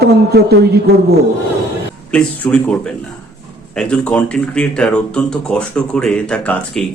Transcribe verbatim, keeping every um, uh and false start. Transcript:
তন্ত্র তৈরি করব। প্লিজ চুরি করবেন না। একজন কন্টেন্ট ক্রিয়েটার অত্যন্ত কষ্ট করে তার কাজকে।